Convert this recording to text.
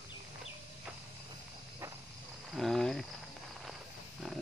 Đấy.